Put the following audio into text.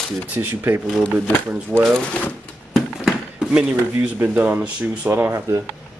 See the tissue paper a little bit different as well. Many reviews have been done on the shoe, so I don't have to